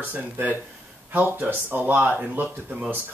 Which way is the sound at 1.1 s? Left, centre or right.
Right.